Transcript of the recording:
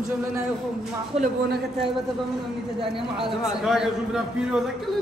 جۆم لە ناوی خۆم معقولە بۆنەکە تایبەتە بە من و ئەمنی تێدا نییە، هەموو عالەم قسە. کاکە ژوون برام پیرۆزە.